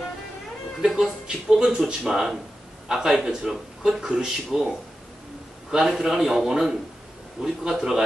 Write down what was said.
근데 그 기법은 좋지만 아까 얘기한 것처럼 그건 그릇이고 그 안에 들어가는 영혼은 우리 거가 들어가야.